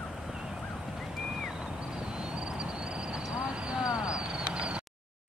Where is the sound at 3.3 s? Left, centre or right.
Centre.